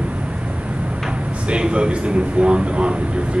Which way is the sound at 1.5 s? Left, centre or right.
Right.